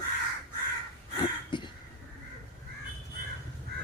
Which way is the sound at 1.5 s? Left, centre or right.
Centre.